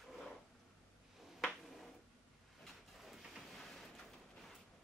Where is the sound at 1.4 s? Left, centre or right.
Centre.